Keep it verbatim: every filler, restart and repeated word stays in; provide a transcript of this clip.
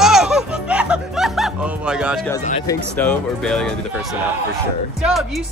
Oh! Oh my gosh, guys, I think Stove or Bailey are gonna be the first one out for sure. Stove, you